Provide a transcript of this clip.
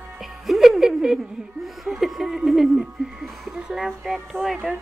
You just love that toy, don't